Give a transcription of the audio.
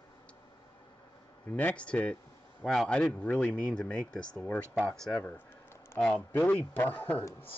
Your next hit, wow, I didn't really mean to make this the worst box ever. Billy Burns.